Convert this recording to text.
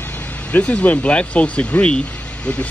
This is when black folks agree with the